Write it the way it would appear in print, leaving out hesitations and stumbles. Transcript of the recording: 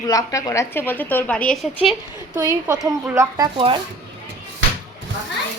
ব্লগটা করাচ্ছে, বলছে তোর বাড়ি এসেছি, তুই প্রথম ব্লগটা কর।